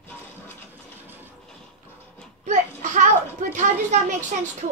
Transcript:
But how does that make sense to